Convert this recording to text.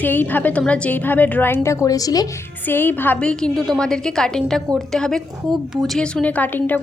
সেইভাবে তোমরা যেইভাবে ড্রয়িংটা করেছিলে সেইভাবেই কিন্তু তোমাদেরকে কাটিংটা করতে হবে। খুব বুঝে শুনে কাটিংটা।